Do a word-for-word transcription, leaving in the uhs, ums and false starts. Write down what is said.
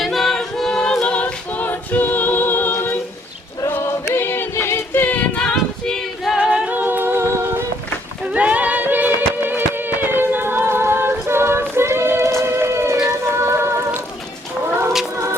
Наш голос почуй, провини ти нам всім даруй, вери нас до Сина.